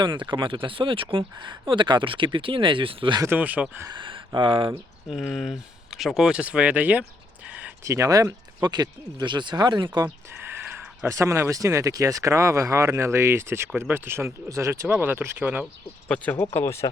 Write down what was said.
Вона така у мене тут на сонечку. Ну, така трошки півтінь, звісно, тому що шовковиця своє дає тінь, але поки дуже все гарненько. Саме навесні в неї таке яскраве, гарне листячко. От бачите, що заживцював, але трошки воно поцигокалося.